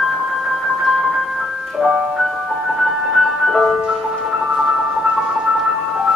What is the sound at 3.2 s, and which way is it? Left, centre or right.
Music, centre.